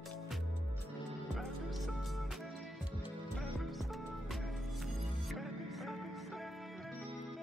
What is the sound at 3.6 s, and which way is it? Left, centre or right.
Music, centre.